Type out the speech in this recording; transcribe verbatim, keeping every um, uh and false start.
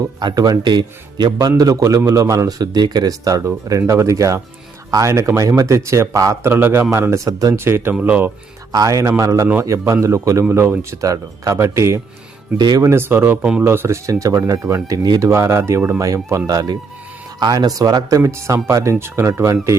అటువంటి ఇబ్బందులు కొలుములో మనల్ని శుద్ధీకరిస్తాడు. రెండవదిగా, ఆయనకు మహిమ తెచ్చే పాత్రలుగా మనల్ని సిద్ధం చేయటంలో ఆయన మనలను ఇబ్బందులు కొలుములో ఉంచుతాడు. కాబట్టి దేవుని స్వరూపంలో సృష్టించబడినటువంటి నీ ద్వారా దేవుడు మహిమ పొందాలి. ఆయన స్వరక్తమిచ్చి సంపాదించుకున్నటువంటి.